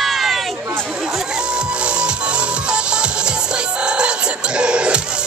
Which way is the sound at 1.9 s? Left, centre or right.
Right.